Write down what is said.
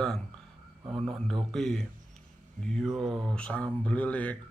Ono ndoke. Iya, sambel.